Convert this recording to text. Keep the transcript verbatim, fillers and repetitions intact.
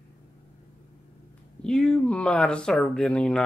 You might have served in the United